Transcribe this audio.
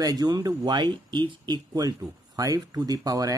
Assumed y is equal to 5 to the power